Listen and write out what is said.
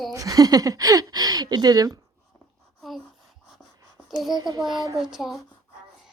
Ederim. Size de boyamayacağım.